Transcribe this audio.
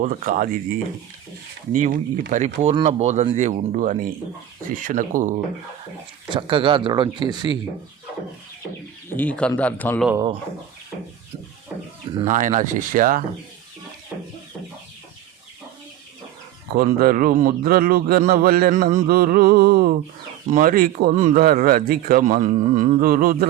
బోధ కాదిది, నీవు ఈ పరిపూర్ణ బోధందే ఉండు అని శిష్యునకు చక్కగా దృఢం చేసి ఈ కందార్థంలో నాయన శిష్య, కొందరు ముద్రలు గనవలెనందురు, మరి కొందరధిక మందురు.